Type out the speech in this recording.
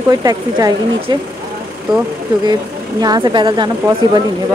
कोई टैक्सी जाएगी नीचे तो, क्योंकि यहाँ से पैदल जाना पॉसिबल ही नहीं है।